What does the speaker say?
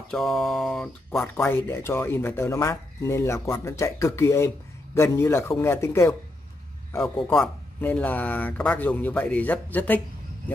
Cho quạt quay để cho inverter nó mát, nên là quạt nó chạy cực kỳ êm, gần như là không nghe tiếng kêu của quạt, nên là các bác dùng như vậy thì rất rất thích.